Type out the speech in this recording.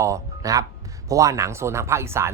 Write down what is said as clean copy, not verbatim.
นะครับ เพราะว่าหนังโซนทางภาคอีสาน